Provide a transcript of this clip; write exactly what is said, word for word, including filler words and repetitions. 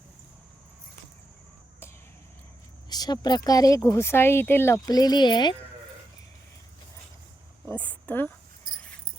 अशा प्रकारे घोसाळी इथे लपलेली आहे. मस्त.